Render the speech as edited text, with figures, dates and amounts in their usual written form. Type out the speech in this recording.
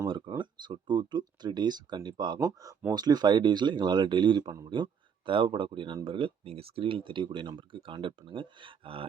இருக்கனால so 2 to 3 days கண்டிப்பாக ஆகும். மோஸ்ட்லி 5 டேஸில் எங்களால் டெலிவரி பண்ண முடியும். தேவைப்படக்கூடிய நண்பர்கள் நீங்கள் ஸ்க்ரீனில் தெரியக்கூடிய நம்பருக்கு கான்டாக்ட் பண்ணுங்கள்.